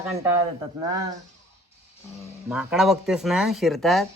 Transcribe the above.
कंटाळा देतात ना. माकडा बघतेस ना शिरतात.